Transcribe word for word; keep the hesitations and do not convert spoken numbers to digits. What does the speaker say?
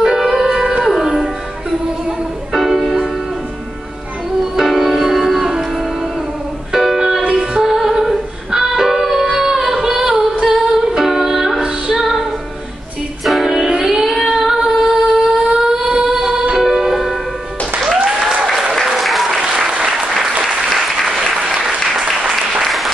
אל תפחד, הרוח לא תבוא עכשיו, תיתן לי.